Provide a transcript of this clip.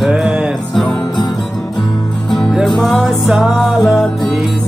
Headstrong. They're my salad days.